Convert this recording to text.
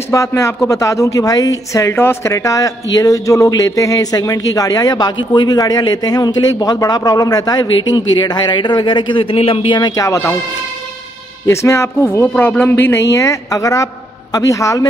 इस बात मैं आपको बता दूं कि भाई सेल्टॉस, क्रेटा ये जो लोग लेते हैं इस सेगमेंट की गाड़ियां या बाकी कोई भी गाड़ियां लेते हैं, उनके लिए एक बहुत बड़ा प्रॉब्लम रहता है waiting period. High rider वगैरह की तो इतनी लंबी है, मैं क्या बताऊं। इसमें आपको वो प्रॉब्लम भी नहीं है। अगर आप अभी हाल में